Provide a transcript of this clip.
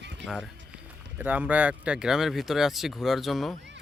আর এটা আমরা একটা গ্রামের ভিতরে আছি ঘোরার জন্য।